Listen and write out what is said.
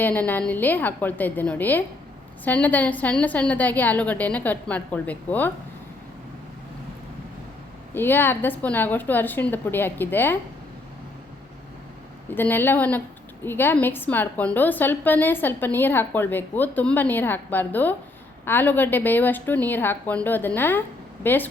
ನಾನಿಲ್ಲಿ ಹಾಕ್ಕೊಳ್ತಾ ಇದ್ದೆ ನೋಡಿ. ಸಣ್ಣ ಸಣ್ಣದಾಗಿ ಆಲೂಗಡ್ಡೆಯನ್ನು ಕಟ್ ಮಾಡ್ಕೊಳ್ಬೇಕು. ಈಗ ಅರ್ಧ ಸ್ಪೂನ್ ಆಗುವಷ್ಟು ಅರಿಶಿಣದ ಪುಡಿ ಹಾಕಿದ್ದೆ. ಇದನ್ನೆಲ್ಲವನ್ನು ಈಗ ಮಿಕ್ಸ್ ಮಾಡಿಕೊಂಡು ಸ್ವಲ್ಪನೇ ಸ್ವಲ್ಪ ನೀರು ಹಾಕ್ಕೊಳ್ಬೇಕು, ತುಂಬ ನೀರು ಹಾಕಬಾರ್ದು. ಆಲೂಗಡ್ಡೆ ಬೇಯುವಷ್ಟು ನೀರು ಹಾಕ್ಕೊಂಡು ಅದನ್ನು.